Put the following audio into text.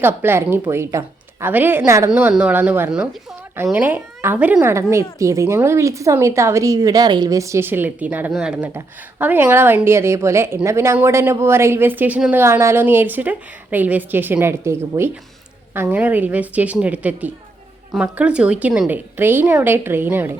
Couple ഇറങ്ങിപ്പോയി കേട്ടോ. അവർ നടന്നു വന്നോളാന്ന് പറഞ്ഞു. അങ്ങനെ അവർ നടന്നെത്തിയത്, ഞങ്ങൾ വിളിച്ച സമയത്ത് അവർ ഇവിടെ റെയിൽവേ സ്റ്റേഷനിലെത്തി നടന്ന് നടന്നിട്ടാണ്. അപ്പോൾ ഞങ്ങളെ വണ്ടി അതേപോലെ എന്നാൽ പിന്നെ അങ്ങോട്ട് തന്നെ പോവാം, റെയിൽവേ സ്റ്റേഷൻ ഒന്ന് കാണാമല്ലോ എന്ന് വിചാരിച്ചിട്ട് റെയിൽവേ സ്റ്റേഷന്റെ അടുത്തേക്ക് പോയി. അങ്ങനെ റെയിൽവേ സ്റ്റേഷന്റെ അടുത്തെത്തി. മക്കൾ ചോദിക്കുന്നുണ്ട്, ട്രെയിൻ എവിടെ, ട്രെയിൻ എവിടെ?